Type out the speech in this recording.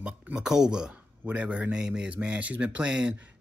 Muchova, whatever her name is, man. She's been playing.